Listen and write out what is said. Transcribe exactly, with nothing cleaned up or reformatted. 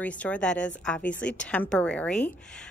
Store. That is obviously temporary.